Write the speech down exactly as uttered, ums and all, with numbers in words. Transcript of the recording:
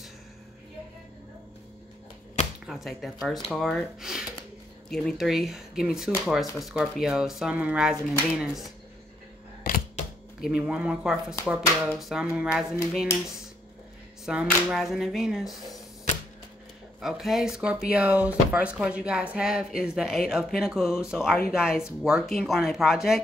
I'll take that first card. Give me three. Give me two cards for Scorpio. Sun, Moon, Rising, and Venus. Give me one more card for Scorpio. Sun, Moon, Rising, and Venus. Sun, Moon, Rising, and Venus. Okay, Scorpios, the first card you guys have is the Eight of Pentacles. So are you guys working on a project?